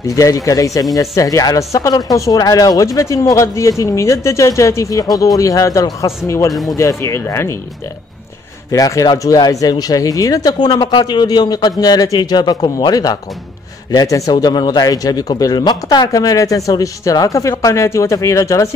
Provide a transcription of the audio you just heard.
لذلك ليس من السهل على الصقر الحصول على وجبة مغذية من الدجاجات في حضور هذا الخصم والمدافع العنيد. في الأخير أرجو يا أعزائي المشاهدين أن تكون مقاطع اليوم قد نالت إعجابكم ورضاكم. لا تنسوا دوما وضع إعجابكم بالمقطع، كما لا تنسوا الاشتراك في القناة وتفعيل جرس.